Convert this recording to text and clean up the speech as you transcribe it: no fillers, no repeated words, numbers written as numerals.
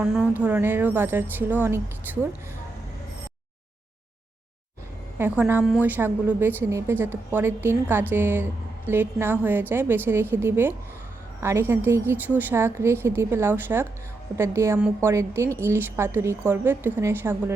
অন্য ধরনেরও বাজার ছিল অনেক কিছুর। এখন আম্মু ওই শাকগুলো বেছে নেবে যাতে পরের দিন কাজে লেট না হয়ে যায়, বেছে রেখে দিবে। আর এখান থেকে কিছু শাক রেখে দিবে, লাউ শাক, ওটা দিয়ে আম্মু পরের দিন ইলিশ পাতুরি করবে। তো এখানে শাকগুলো।